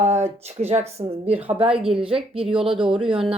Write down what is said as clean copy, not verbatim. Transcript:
çıkacaksınız. Bir haber gelecek, bir yola doğru yönlen.